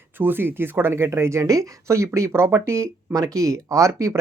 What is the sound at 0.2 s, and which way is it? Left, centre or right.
Speech, right.